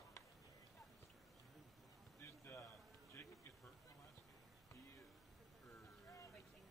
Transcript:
Did Jacob get hurt in the last game? He.